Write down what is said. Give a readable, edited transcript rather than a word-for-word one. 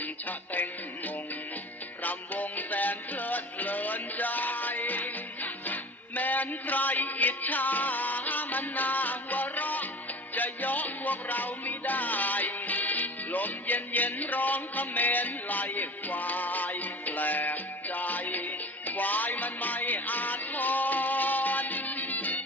ชะเต็งมง รำวงแสนเพลิดเพลินใจ แม้นใครอิจฉา มันนาหัวเราะ จะเยาะพวกเราไม่ได้ ลมเย็นเย็นร้องเขมรไล่ควายแปลกใจ ควายมันไม่อาทร